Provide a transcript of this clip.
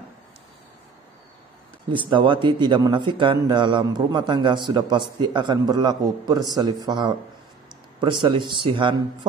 Lisdawati tidak menafikan dalam rumah tangga sudah pasti akan berlaku perselisihan.